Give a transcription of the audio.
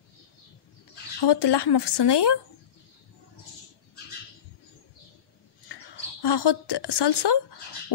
هحط اللحمة في الصينية وهحط صلصة.